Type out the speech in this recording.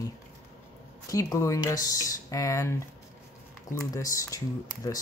Keep gluing this and glue this to the